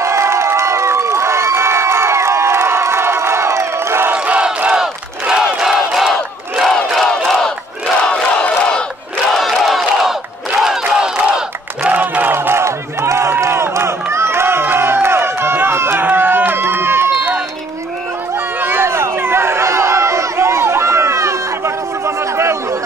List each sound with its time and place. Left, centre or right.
0.0 s crowd: right
4.1 s battle cry: right; by 7.5 s centre
8.0 s battle cry: centre
9.3 s battle cry: centre
11.9 s a sound: right
18.6 s run: right